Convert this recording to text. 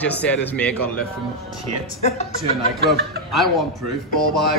Just said his mate got a lift from Tate to a nightclub. I want proof, ball bag.